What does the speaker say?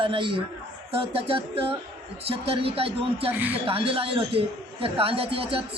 नाही आहे. तर त्याच्यात शेतकऱ्यांनी काय 2-4 बिघे कांदे लावले होते, त्या कांद्याच्या याच्यात.